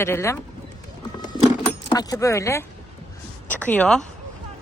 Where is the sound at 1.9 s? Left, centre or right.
Centre.